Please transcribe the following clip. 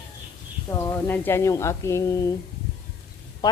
So, nandyan yung aking